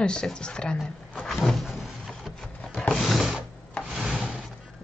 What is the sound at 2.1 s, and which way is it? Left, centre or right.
Wood, centre.